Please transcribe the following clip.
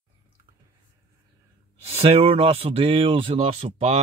Senhor nosso Deus e nosso Pai,